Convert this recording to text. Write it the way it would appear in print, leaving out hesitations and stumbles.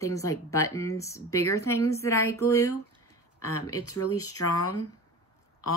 Things like buttons, bigger things that I glue. It's really strong.